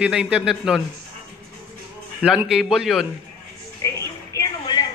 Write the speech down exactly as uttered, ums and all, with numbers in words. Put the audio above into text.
Hindi na internet nun. LAN cable yon. Eh, i- i- ano mo lang.